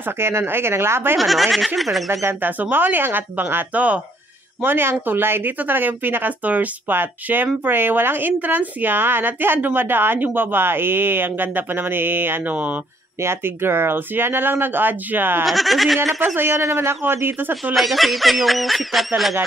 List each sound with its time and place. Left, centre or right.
0.0 s speech: right
1.1 s speech: centre
2.0 s a woman's voice: right
15.4 s speech: centre
16.3 s a woman's voice: right
17.7 s speech: centre